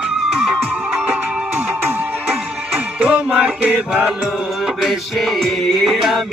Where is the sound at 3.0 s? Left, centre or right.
Right.